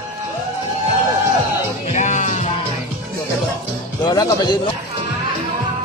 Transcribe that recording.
เดินแล้วก็ไปยืน